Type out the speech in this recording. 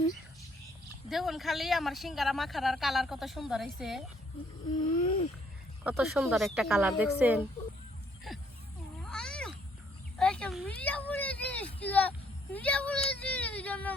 দেখুন খালি আমার সিঙ্গারা মাখার কালার কত সুন্দর হয়েছে, কত সুন্দর একটা কালার দেখছেন। এটা মির্জাপুরের জিনিস ছিল, মির্জাপুরের জিনিস জন্য।